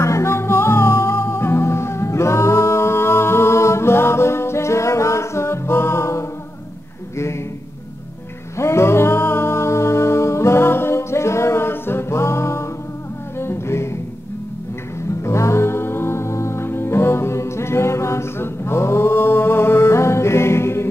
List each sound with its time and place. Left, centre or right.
0.0 s music: left
8.5 s music: left
15.2 s music: left